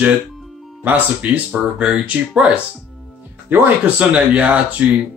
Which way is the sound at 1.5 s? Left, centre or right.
Right.